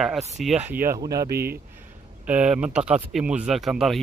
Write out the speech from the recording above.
السياحية هنا بمنطقة إيموزار كندر.